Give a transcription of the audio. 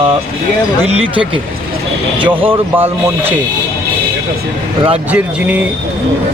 দিল্লি থেকে জহর বাল মঞ্চে রাজ্যের যিনি